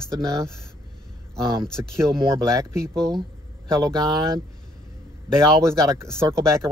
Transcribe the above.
Enough to kill more black people. Hello, God. They always got to circle back.